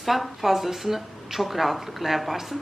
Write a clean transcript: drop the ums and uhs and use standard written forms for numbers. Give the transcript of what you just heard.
Fazlasını çok rahatlıkla yaparsın.